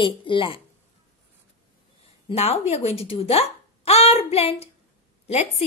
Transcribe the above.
La. Now we are going to do the R blend. Let's see.